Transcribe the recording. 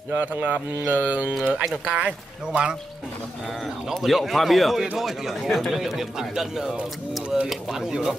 Thằng anh thằng ca ấy. Nó có bán không? Rượu pha bia. Điểm dừng chân ở khu quán.